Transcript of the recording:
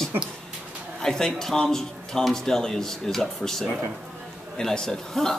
I think Tom's Deli is up for sale. Okay. And I said, huh.